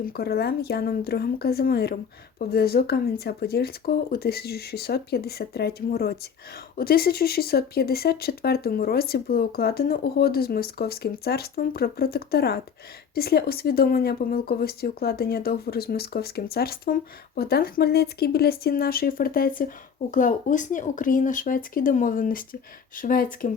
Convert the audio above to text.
Королем Яном II Казимиром поблизу Кам'янця-Подільського у 1653 році. У 1654 році було укладено угоду з Московським царством про протекторат. Після усвідомлення помилковості укладення договору з Московським царством Богдан Хмельницький біля стін нашої фортеці уклав усні україно-шведські домовленості шведським.